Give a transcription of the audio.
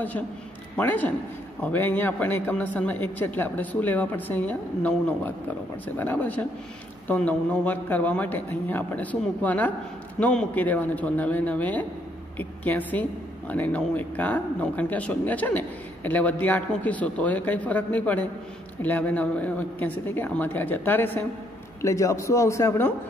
છે, મળે છે ને? હવે અહીંયા આપણને એકમના સ્થાનમાં 1 છે, એટલે આપણે શું લેવા પડશે? અહીંયા 9નો વર્ગ કરવો પડશે, બરાબર છે? તો 9નો વર્ગ કરવા માટે અહીંયા આપણે શું મૂકવાના? 9 મૂકી દેવાના. જો, નવે નવે 81 અને 9 એકા 9, કારણ કે આ શૂન્ય છે ને, એટલે બધી 8 મૂકીશું તો એ કંઈ ફરક નહીં પડે. એટલે હવે 9 81 થઈ ગયા, આમાંથી આ જતા રહેશે, એટલે જવાબ શું આવશે આપણો?